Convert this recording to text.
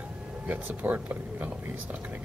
You got support, but you know, he's not going to.